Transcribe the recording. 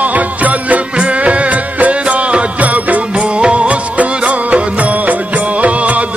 चल में तेरा जब मुस्कुराना याद।